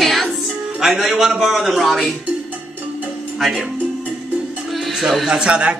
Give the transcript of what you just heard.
Pants. I know you want to borrow them, Robbie. I do. So that's how that